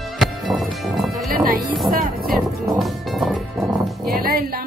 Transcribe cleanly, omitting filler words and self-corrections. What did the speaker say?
நல்லா நைஸாக அரைச்சி எடுத்துக்கணும். இலை இல்லாமல்.